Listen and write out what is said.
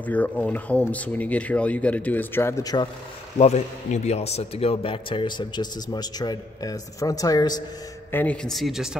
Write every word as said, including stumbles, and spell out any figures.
Your own home. So when you get here, all you gotta do is drive the truck, love it, and you'll be all set to go. Back tires have just as much tread as the front tires, and you can see just how